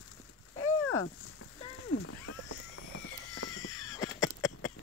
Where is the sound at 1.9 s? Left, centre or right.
Left.